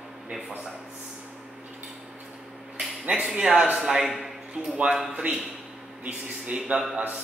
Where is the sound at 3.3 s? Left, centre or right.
Right.